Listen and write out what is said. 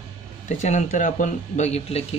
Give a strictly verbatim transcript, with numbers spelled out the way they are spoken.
त्याच्यानंतर आपण बघितलं की.